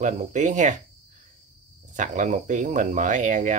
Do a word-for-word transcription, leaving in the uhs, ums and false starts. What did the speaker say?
Lên một tiếng ha, sặc lên một tiếng mình mở e ra.